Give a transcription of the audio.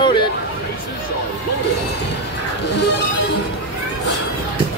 Loaded. Bases are loaded.